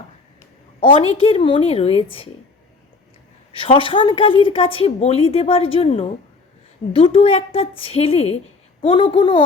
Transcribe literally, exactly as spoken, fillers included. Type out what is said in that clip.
অনেকের মনে রয়েছে। শ্মশানকালীর কাছে বলি দেবার জন্য দুটো একটা ছেলে কোনো কোনো।